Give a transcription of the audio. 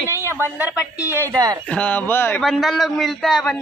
नहीं है, बंदर पट्टी है इधर. हा बघ. बंदर लोग मिलता है.